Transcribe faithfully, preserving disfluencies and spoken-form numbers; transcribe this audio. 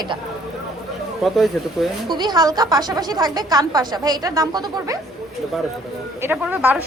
এটা কত হয়েছে তো কই? খুবই হালকা, পাশাপাশি থাকবে কান পাশা। ভাই, এটার দাম কত পড়বে? বারোশো টাকা। এটা পড়বে বারোশো।